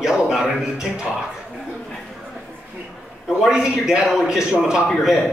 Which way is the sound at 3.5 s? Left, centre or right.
Centre.